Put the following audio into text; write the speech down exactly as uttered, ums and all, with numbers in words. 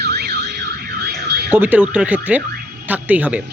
কবিতার উত্তরের ক্ষেত্রে থাকতেই হবে।